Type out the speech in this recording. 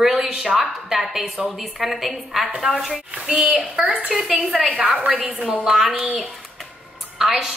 Really shocked that they sold these kind of things at the Dollar Tree. The first two things that I got were these Milani.